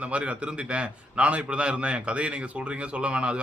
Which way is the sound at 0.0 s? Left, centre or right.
Right.